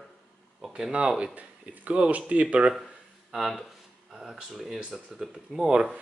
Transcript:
Okay, now it goes deeper, and I actually insert a little bit more.